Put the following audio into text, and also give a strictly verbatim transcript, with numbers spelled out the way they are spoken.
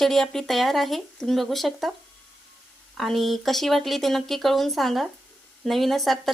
खिचडी आपली तयार आहे, तुम्ही बघू शकता. आणि कशी वाटली ते नक्की कळवून सांगा. नवीन असाल तर.